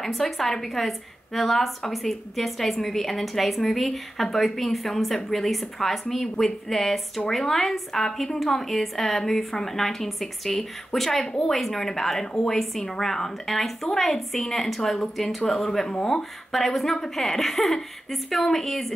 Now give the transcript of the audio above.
I'm so excited because the last, obviously, yesterday's movie and then today's movie have both been films that really surprised me with their storylines. Peeping Tom is a movie from 1960, which I've always known about and always seen around. And I thought I had seen it until I looked into it a little bit more, but I was not prepared. This film is